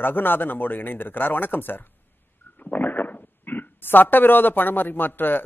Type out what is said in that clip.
ரகுநாதன் நம்மோடு இணைந்திருக்கிறார். வணக்கம் சார். வணக்கம். சட்டவிரோத பணப்பரிமாற்ற